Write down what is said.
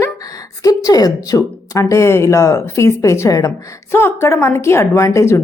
Skip చేయొచ్చు, అంటే ఇలా ఫీజ్ పే చేయడం. సో అక్కడ మనకి అడ్వాంటేజ్.